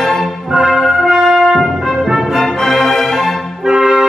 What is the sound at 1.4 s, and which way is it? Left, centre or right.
Brass instrument, centre.